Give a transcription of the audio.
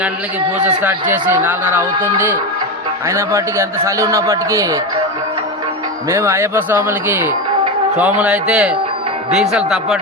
గంటలకి పూజ స్టార్ట్ చేసి 4:30 అవుతుంది. అయినప్పటికీ ఎంత చలి ఉన్నప్పటికీ మేము అయ్యప్ప స్వాములు అయితే దీక్షలు.